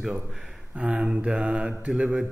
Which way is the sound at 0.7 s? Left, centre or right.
Right.